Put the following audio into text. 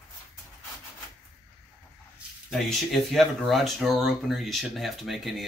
Now, if you have a garage door opener, you shouldn't have to make any